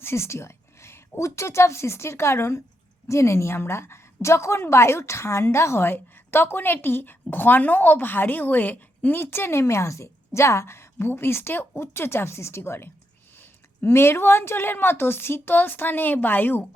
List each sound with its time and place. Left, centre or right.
0.0 s a woman's voice: left